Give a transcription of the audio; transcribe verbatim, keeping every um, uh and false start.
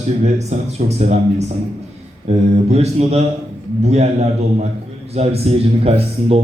Ve sanatı çok seven bir insanım. Ee, bu yaşımda da bu yerlerde olmak, böyle güzel bir seyircinin karşısında olmak.